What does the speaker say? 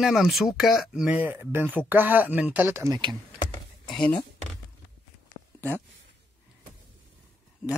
ممسوكة، بنفكها من 3 أماكن، هنا ده.